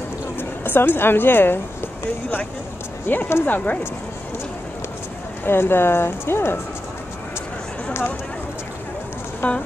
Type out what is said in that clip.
Sometimes, yeah. Yeah, you like it? Yeah, it comes out great. And yeah. It's a holiday. Huh?